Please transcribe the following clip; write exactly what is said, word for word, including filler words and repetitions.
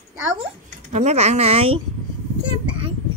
Đúng. Rồi mấy bạn này. Các bạn.